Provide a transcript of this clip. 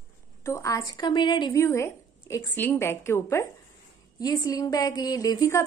तो आज का मेरा रिव्यू है एक स्लिंग बैग के ऊपर। ये स्लिंग बैग ये लेवी का।